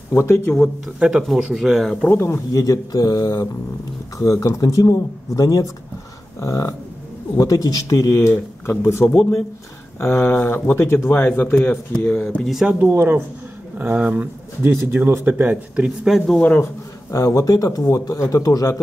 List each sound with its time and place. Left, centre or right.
0.1 s speech: left
0.9 s speech: centre
2.0 s speech: left
2.5 s speech: left; by 12.4 s centre
12.4 s speech: centre
12.8 s speech: right
16.2 s speech: centre
17.1 s speech: left